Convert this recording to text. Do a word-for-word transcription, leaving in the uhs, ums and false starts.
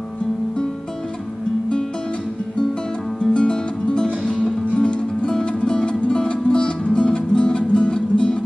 (no speech)